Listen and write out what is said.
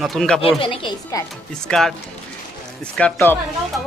নতুন কাপোৰ, skirt, top.